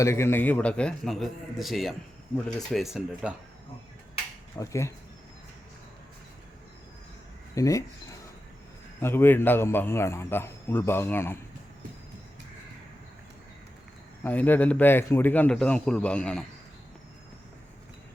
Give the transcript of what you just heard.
പോലെയൊക്കെ ഉണ്ടെങ്കിൽ ഇവിടെയൊക്കെ നമുക്ക് ഇത് ചെയ്യാം. ഇവിടെ ഒരു സ്പേസ് ഉണ്ട് കേട്ടോ. ഓക്കെ, ഇനി നമുക്ക് വീടിന്റെ അകംഭാഗം കാണാം കേട്ടോ, ഉൾഭാഗം കാണാം. അതിന്റെ ഇടയിൽ ബാക്കും കൂടി കണ്ടിട്ട് നമുക്ക് ഉൾഭാഗം കാണാം.